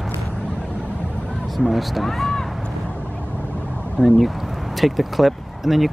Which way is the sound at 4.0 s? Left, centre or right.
Left.